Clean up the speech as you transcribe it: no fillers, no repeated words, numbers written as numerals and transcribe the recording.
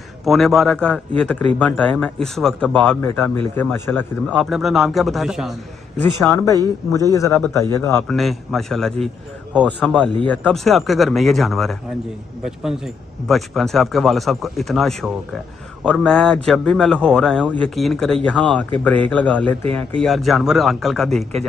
11:45 का ये तकरीबन टाइम है। इस वक्त बाप बेटा मिल के माशाल्लाह खिदमत। आपने अपना नाम क्या बताया था? ज़ीशान। ज़ीशान भाई, मुझे ये ज़रा बताइएगा, आपने माशाल्लाह जी होश संभाल ली है, तब से आपके घर में ये जानवर है? हाँ जी, बचपन से। बचपन से आपके वालिद साहब को इतना शौक है। और मैं जब भी मैं लाहौर आया हूँ, यकीन करें, यहाँ आके ब्रेक लगा लेते हैं कि यार, जानवर अंकल का देख के।